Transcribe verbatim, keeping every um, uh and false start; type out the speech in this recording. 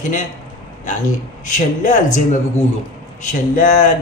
هنا يعني شلال زي ما بيقولوا، شلال.